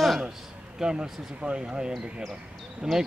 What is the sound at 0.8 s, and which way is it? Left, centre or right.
Speech, centre.